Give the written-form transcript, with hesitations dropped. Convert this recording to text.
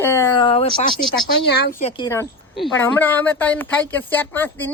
હવે પાછી તો કઈ આવશે કિરણ, પણ હમણાં અમે તો એમ થાય કે 4-5 દી.